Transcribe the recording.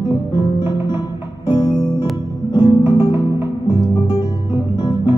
(no speech)